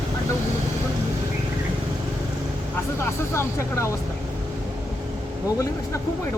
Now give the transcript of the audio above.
आणि गेलो कुठं पण. असंच आमच्याकडे अवस्था आहे. भौगोलिक रचना खूप वाईट.